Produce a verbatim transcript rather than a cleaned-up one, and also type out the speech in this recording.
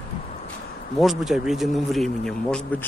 Может быть, обеденным временем, может быть,